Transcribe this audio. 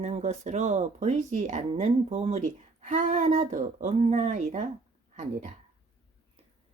것으로 보이지 않는 보물이 하나도 없나이다 하니라.